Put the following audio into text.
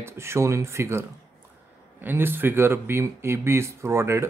Shown in figure. In this figure, beam AB is provided.